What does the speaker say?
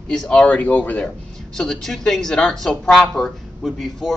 is already over there. So the two things that aren't so proper would be 4.